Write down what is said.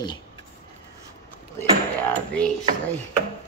There they are there, see?